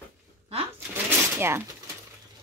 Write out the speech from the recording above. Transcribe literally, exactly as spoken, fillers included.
Huh? Yeah.